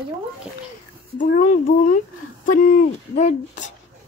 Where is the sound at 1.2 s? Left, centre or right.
Left.